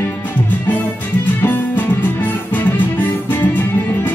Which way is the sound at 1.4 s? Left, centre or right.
Left.